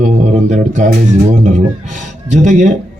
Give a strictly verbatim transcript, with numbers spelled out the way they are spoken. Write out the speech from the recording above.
ಅವರೊಂದೆರಡು college owner. ಜೊತೆಗೆ.